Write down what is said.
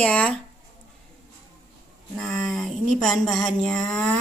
Ya. Nah, ini bahan-bahannya.